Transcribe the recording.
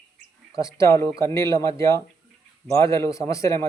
కష్టాలు, కన్నీళ్ళ మధ్య, బాధలు, సమస్యల మధ్య.